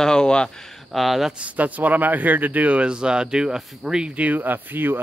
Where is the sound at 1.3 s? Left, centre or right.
Right; by 4.1 s centre.